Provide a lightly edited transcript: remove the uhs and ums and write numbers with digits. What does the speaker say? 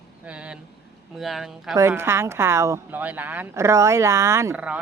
เพลินเมืองครับ เพลินค้างคาว ร้อยล้าน ร้อยล้าน ร้